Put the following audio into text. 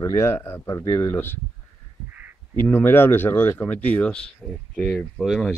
Realidad, a partir de los innumerables errores cometidos, podemos decir.